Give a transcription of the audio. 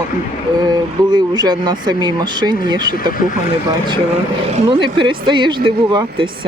Були вже на самій машині, я ще такого не бачила. Ну, не перестаєш дивуватися.